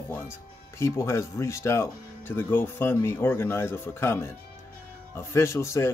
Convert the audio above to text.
Ones. People has reached out to the GoFundMe organizer for comment. Officials said.